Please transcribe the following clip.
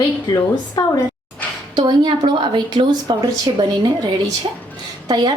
Weight loss powder. તો અહીંયા આપણો આ weight loss powder છે બનીને રેડી છે, તૈયાર.